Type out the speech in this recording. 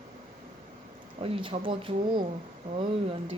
아니, 잡아줘. 어우, 안 돼.